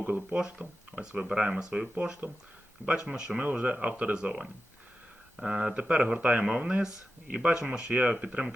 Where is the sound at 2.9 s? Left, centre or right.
Centre.